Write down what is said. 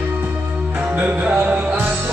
Đơ̆ng rŏng.